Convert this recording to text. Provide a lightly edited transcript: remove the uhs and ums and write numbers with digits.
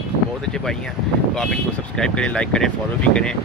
बहुत अच्छे भाई हैं, तो आप इनको सब्सक्राइब करें, लाइक करें, फॉलो भी करें।